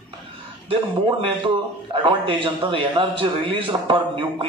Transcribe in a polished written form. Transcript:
Then ಮೂರನೇದು advantage ಅಂತಂದ್ರೆ energy release per nuclear.